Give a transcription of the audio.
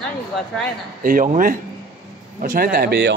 那你 got try 呢？会用咩？我 try 但袂用。